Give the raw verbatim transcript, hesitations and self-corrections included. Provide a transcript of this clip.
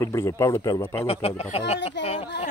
Brzo, Pavle Pelva, Pavle Pelva, Pavle.